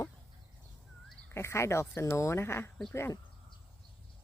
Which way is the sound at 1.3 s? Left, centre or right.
Left.